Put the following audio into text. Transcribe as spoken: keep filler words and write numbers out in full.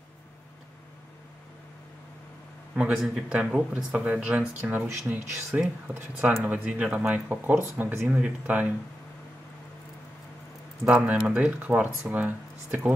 Магазин виптайм точка ру представляет женские наручные часы от официального дилера Michael Kors магазина VIPTime. Данная модель кварцевая, стекло.